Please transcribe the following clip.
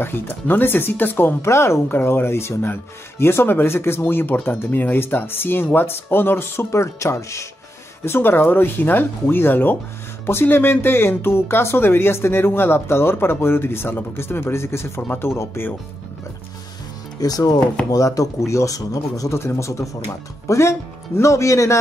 Cajita. No necesitas comprar un cargador adicional. Y eso me parece que es muy importante. Miren, ahí está, 100 watts Honor Supercharge. Es un cargador original, cuídalo. Posiblemente en tu caso deberías tener un adaptador para poder utilizarlo, porque este me parece que es el formato europeo. Bueno, eso como dato curioso, ¿no? Porque nosotros tenemos otro formato. Pues bien, no viene nada.